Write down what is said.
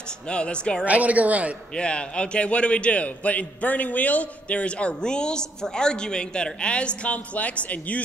No, let's go right. I want to go right. Yeah, okay, what do we do? But in Burning Wheel, there are rules for arguing that are as complex and